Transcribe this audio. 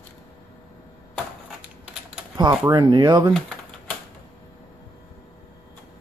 Pop her in the oven.